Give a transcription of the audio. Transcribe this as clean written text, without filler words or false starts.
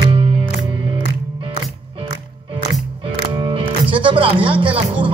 Siete bravi, anche la curva.